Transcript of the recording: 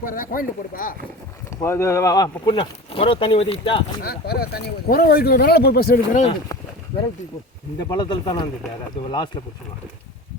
கோயிலில் போடுப்பா. வா, வா, புண்ணா குறை தண்ணி ஒதுக்கிட்டா. குறை வைக்கல, விரல் போய் பஸ் விரல் விரல் தூக்கி போடு. இந்த பள்ளத்தில் தானே வந்தது, அது லாஸ்ட்டில் பிடிச்சிக்கலாம்.